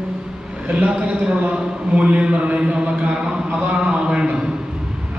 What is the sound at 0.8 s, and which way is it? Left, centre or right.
A man's voice, right.